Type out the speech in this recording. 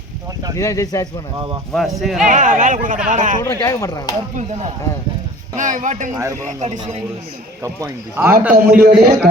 நீ தான் ஜெயிச்சு சார்ஜ் பண்ண. வா சீக்கிரம். வேலை கொடுக்காத, வாடா. சொல்றேன், கேட்க மாட்டேறாங்க. 1000 ரூபாய் ஒரு கப் வாங்கி. ஆட்டம் முடிவோடைய.